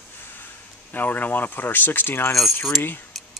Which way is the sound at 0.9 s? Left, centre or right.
Left.